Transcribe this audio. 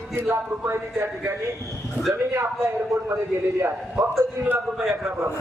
3 लाख रुपयांनी त्या ठिकाणी जमिनी आपल्या एअरपोर्ट मध्ये गेलेली आहे, फक्त 3 लाख रुपये एकराप्रमाणे.